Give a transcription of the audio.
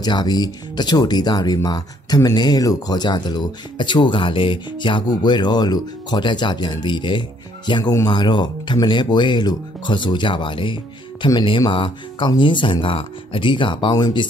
ကြပြီး တချို့ဒေသတွေမှာ ထမနဲလို့ခေါ်ကြသလို အချို့ကလည်း ယာကုပွဲတော်လို့ခေါ်တတ်ကြပြန်သေးတယ်။ ရန်ကုန်မှာတော့ ထမနဲပွဲလို့ခေါ်ဆိုကြပါတယ်။ ထမနဲမှာ ကောက်ညင်းဆန်ကအဓိကပါဝင်ပစ္စ